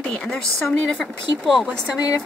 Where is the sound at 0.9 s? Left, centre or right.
Centre.